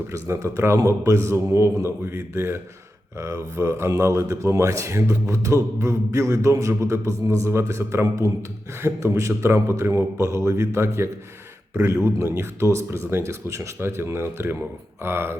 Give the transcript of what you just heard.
Президента Трампа безумовно увійде в анали дипломатії. Білий дом вже буде називатися Трампунт, тому що Трамп отримав по голові так, як прилюдно ніхто з президентів Сполучених Штатів не отримав. А